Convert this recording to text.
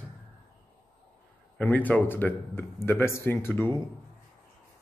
And we thought that the best thing to do